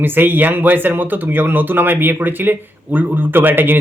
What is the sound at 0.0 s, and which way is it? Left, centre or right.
Speech, right.